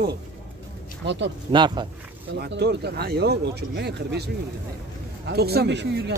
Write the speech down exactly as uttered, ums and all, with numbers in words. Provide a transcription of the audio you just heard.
Motor. Narxi. Motor, ha, yo'q, o'chirmang, qirq besh ming yurgan. to'qson besh ming yurgan.